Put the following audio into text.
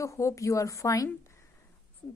Hope you are fine.